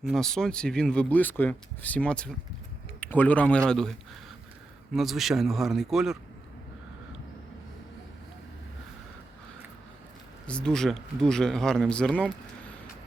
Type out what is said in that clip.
На сонці він виблискує всіма кольорами радуги. Надзвичайно гарний колір. З дуже-дуже гарним зерном.